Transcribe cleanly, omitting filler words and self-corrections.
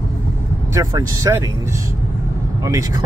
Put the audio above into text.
Different settings on these.